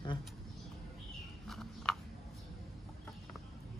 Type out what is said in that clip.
Ha.